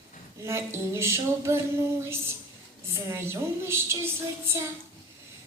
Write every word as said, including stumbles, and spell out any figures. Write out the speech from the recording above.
На іншу обернулась, знайоме щось лиця.